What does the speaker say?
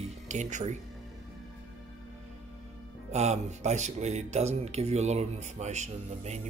Gantri. Basically, it doesn't give you a lot of information in the manual.